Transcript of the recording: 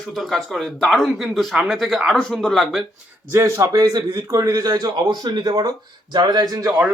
সুতোর কাজ করে, দারুণ কিন্তু, সামনে থেকে আরো সুন্দর লাগবে। যে শপে এসে ভিজিট করে নিতে চাইছো অবশ্যই নিতে পারো। যারা চাইছেন যে।